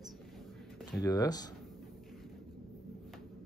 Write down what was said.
Can you do this?